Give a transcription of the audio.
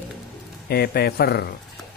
Epever.